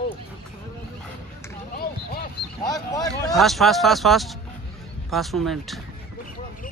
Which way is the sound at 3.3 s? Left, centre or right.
Centre.